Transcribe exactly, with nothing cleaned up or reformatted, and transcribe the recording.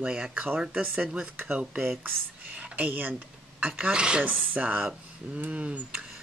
I colored this in with Copics, and I got this uh, mm,